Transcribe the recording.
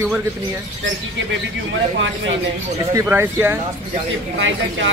उम्र कितनी है? टर्की के बेबी की उम्र है 5 महीने। इसकी प्राइस क्या है? इसकी प्राइस है।